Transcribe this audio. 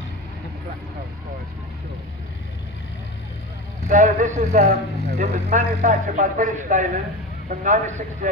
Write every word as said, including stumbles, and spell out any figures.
So this is, um, it was manufactured by British Leyland from nineteen sixty-eight.